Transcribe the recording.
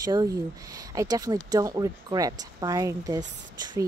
Show you. I definitely don't regret buying this tree.